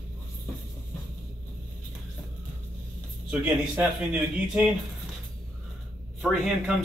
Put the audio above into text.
So again, he snaps me into a guillotine. Free hand comes